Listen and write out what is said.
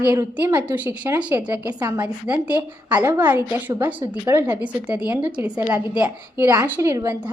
ಹಾಗೆ ವೃತ್ತಿ ಮತ್ತು ಶಿಕ್ಷಣ ಕ್ಷೇತ್ರಕ್ಕೆ ಸಂಬಂಧಿಸಿದಂತೆ ಹಲವಾರು ರೀತಿಯ ಶುಭ ಸುದ್ದಿಗಳು ಲಭಿಸುತ್ತದೆ ಎಂದು ತಿಳಿಸಲಾಗಿದೆ. ಈ ರಾಶಿಯಲ್ಲಿರುವಂತಹ.